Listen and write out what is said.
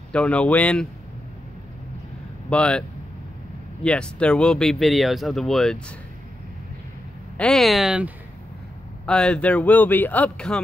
Don't know when, but yes, there will be videos of the woods. And there will be upcoming.